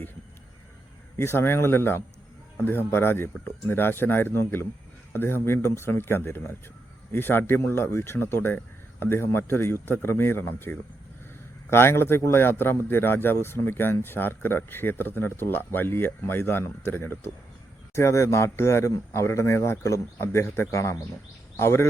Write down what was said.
ഈ സമയങ്ങളിലെല്ലാം അദ്ദേഹം പരാജയപ്പെട്ടു. നിരാശനായിരുന്നുവെങ്കിലും അദ്ദേഹം വീണ്ടും ശ്രമിക്കാൻ തീരുമാനിച്ചു. ഈ ശാഠ്യമുള്ള വീക്ഷണത്തോടെ അദ്ദേഹം മറ്റൊരു യുദ്ധക്രമീകരണം ചെയ്തു. കായംകുളത്തേക്കുള്ള യാത്രാമധ്യേ രാജാവ് വിശ്രമിക്കാൻ ശാർക്കര ക്ഷേത്രത്തിനടുത്തുള്ള വലിയ മൈതാനം തിരഞ്ഞെടുത്തു. താമസിയാതെ നാട്ടുകാരും അവരുടെ നേതാക്കളും അദ്ദേഹത്തെ കാണാൻ വന്നു. അവരിൽ